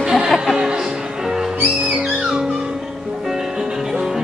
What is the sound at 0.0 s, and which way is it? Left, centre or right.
Music, centre.